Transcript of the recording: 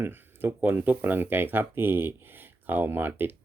ทุกคนทุกกำลังใจครับที่เข้ามาติด